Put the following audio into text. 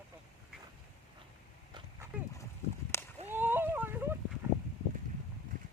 โอ้หลุด